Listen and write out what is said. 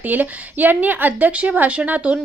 यांनी अध्यक्षीय भाषणातून.